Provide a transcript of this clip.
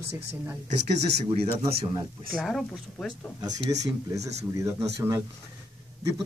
Sexenal. Es que es de seguridad nacional, pues. Claro, por supuesto. Así de simple, es de seguridad nacional.